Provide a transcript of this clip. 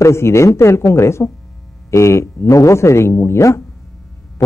Presidente del Congreso no goce de inmunidad.